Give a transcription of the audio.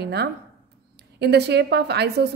அப்படின்னா இந்த shape of.